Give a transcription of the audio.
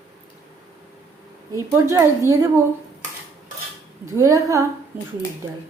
এই পর্যায়ে দিয়ে দেব ধুয়ে রাখা মুসুরির ডাল।